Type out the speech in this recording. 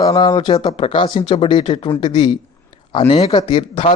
చేత ప్రకాశించబడేటటువంటిది, అనేక తీర్థాల.